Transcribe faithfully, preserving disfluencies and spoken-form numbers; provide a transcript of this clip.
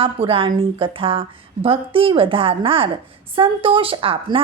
પુરાણની કથા ભક્તિ વધારનાર, સંતોષ આપનાર.